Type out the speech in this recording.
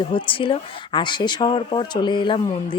হচ্ছিল। আর শেষ হওয়ার পর চলে এলাম মন্দির।